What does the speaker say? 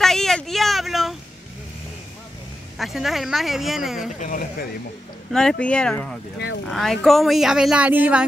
Ahí el diablo. Haciéndose el maje viene. Que no les pedimos. No les pidieron. Ay, ¿cómo? Y a velar iban.